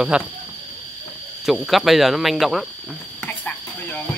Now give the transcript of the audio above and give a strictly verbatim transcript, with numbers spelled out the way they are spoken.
Thật. Trộm cắp bây giờ nó manh động lắm. Bây giờ.